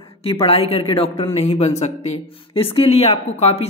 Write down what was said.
की पढ़ाई करके डॉक्टर नहीं बन सकते। इसके लिए आपको काफ़ी